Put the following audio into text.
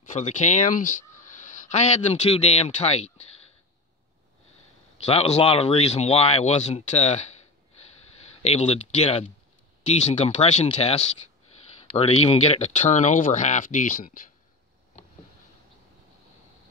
For the cams, I had them too damn tight. So that was a lot of the reason why I wasn't able to get a decent compression test, or to even get it to turn over half decent.